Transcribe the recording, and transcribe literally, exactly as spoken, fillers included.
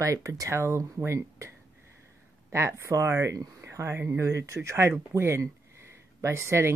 Patel went that far in, in order to try to win by setting.